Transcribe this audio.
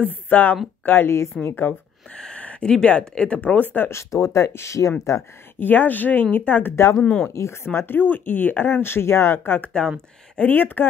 Сам Колесников. Ребят, это просто что-то с чем-то. Я же не так давно их смотрю, и раньше я как-то редко